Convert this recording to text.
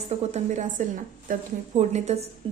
जास्त कोथिंबीर असेल ना तर तुम्ही फोडणीतच.